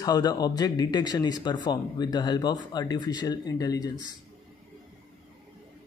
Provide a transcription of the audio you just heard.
How the object detection is performed with the help of artificial intelligence.